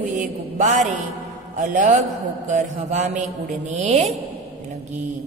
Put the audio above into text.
हुए गुब्बारे अलग होकर हवा में उड़ने लगे।